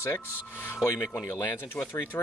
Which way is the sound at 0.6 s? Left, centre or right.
Left.